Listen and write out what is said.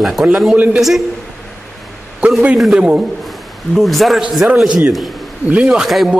Kon lan moo leen dese? Kon bay dundee moom du zéro zéro la ci yéen. Li ñu wax kay.